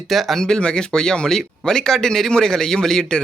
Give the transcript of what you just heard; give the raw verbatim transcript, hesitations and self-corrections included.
அன்பில் மகேஷ் பொய்யாமொழி வழிகாட்டு நெறிமுறைகளையும் வெளியிட்டிருந்தார்.